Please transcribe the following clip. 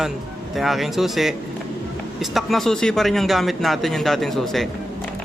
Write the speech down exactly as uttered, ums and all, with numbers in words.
Ito yung aking susi. Stock na susi pa rin yung gamit natin, yung dating susi.